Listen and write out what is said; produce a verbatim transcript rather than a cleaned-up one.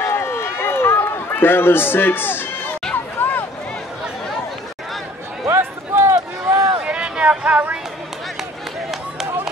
Rattlers six. Watch the ball, D-Rock. Get in there, Kyrie.